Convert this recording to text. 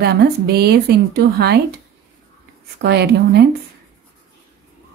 Is base into height square units.